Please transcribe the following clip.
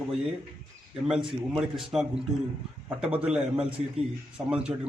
MLC ఉమ్మడి కృష్ణా గుంటూరు పట్టభద్రుల ఎమ్మెల్సీకి సంబంధించిన.